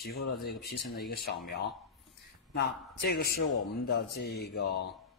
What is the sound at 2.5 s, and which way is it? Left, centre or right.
Speech, left.